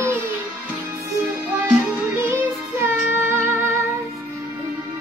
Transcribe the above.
სიყვარულის გზას.